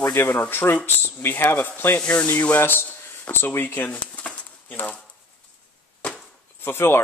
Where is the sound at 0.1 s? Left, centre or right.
Left.